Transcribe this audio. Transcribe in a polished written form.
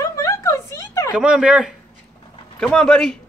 Come on, cosita. Come on, Bear. Come on, buddy.